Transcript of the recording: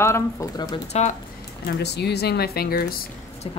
Bottom, fold it over the top, and I'm just using my fingers to